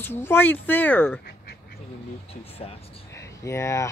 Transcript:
It's right there. You moved too fast. Yeah.